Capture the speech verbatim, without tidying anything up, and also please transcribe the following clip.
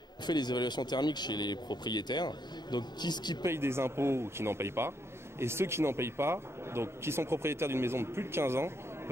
On fait les évaluations thermiques chez les propriétaires, donc qui, qui payent des impôts ou qui n'en payent pas, et ceux qui n'en payent pas, donc qui sont propriétaires d'une maison de plus de quinze ans,